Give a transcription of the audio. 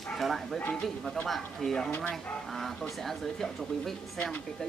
Trở lại với quý vị và các bạn thì hôm nay tôi sẽ giới thiệu cho quý vị xem cái cây.